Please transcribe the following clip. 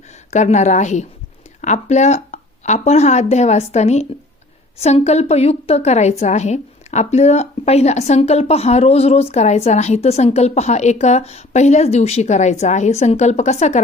करणारा आहे. आपण हा अध्याय वाचताना संकल्पयुक्त करायचा आहे. आपलं पहिला संकल्प हा रोज रोज करायचा नाही, तर संकल्प हा एका पहिल्याच दिवशी करायचा आहे. संकल्प कसा करायचा?